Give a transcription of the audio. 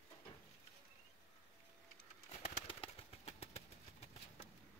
(no speech)